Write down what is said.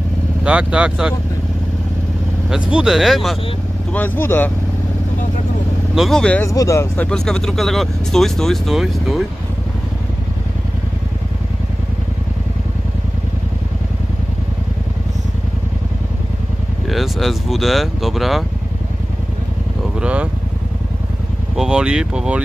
Tak, tak, tak. SWD, nie? Tu ma SWD. No mówię, SWD. Snajperska wiatrówka tego. Stój, stój, stój, stój. Jest SWD, dobra. Dobra. Powoli, powoli.